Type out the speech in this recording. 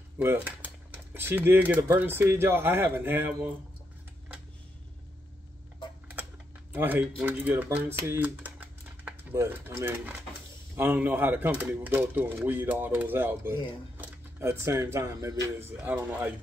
Well, she did get a burnt seed, y'all. I haven't had one. I hate when you get a burnt seed, but I mean, I don't know how the company will go through and weed all those out, but at the same time, maybe it's, I don't know how you